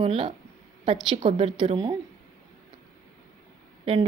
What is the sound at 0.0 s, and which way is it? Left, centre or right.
A woman's voice, centre.